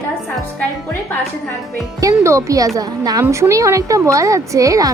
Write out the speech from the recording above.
Subscribe করে পাশে থাকবেন। চিকেন দো পিয়াজা নাম শুনেই অনেকটা বোঝা যাচ্ছে।